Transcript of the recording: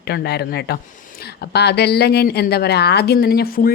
ഉണ്ടായിരുന്നു കേട്ടോ. അപ്പോൾ അതെല്ലാം ഞാൻ എന്താ പറയുക, ആദ്യം തന്നെ ഞാൻ ഫുൾ.